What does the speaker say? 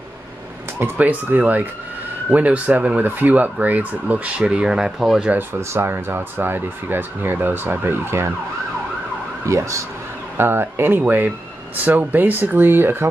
It's basically like Windows 7 with a few upgrades. It looks shittier, and I apologize for the sirens outside if you guys can hear those. I bet you can. Yes. Anyway, so basically a couple